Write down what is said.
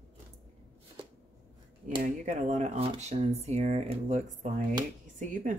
Yeah, you got a lot of options here, it looks like. So you've been